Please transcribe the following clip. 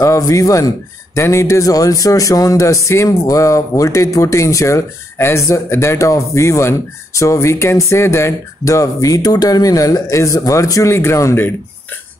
V1, then it is also shown the same voltage potential as that of V1. So we can say that the V2 terminal is virtually grounded.